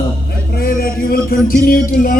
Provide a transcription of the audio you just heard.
I pray that you will continue to learn.